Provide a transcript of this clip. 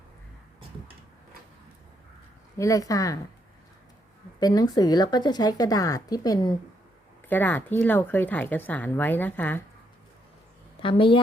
นี่เลยค่ะ เป็นหนังสือเราก็จะใช้กระดาษที่เป็น กระดาษที่เราเคยถ่ายเอกสารไว้นะคะ ทำไม่ยาก